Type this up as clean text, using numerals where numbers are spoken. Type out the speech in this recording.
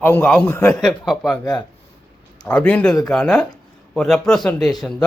அவங்க அவங்க வேலையை பார்ப்பாங்க அப்படின்றதுக்கான ஒரு ரெப்ரசன்டேஷன் தான்.